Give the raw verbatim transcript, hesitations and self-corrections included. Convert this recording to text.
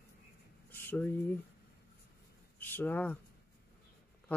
十一、十二。好。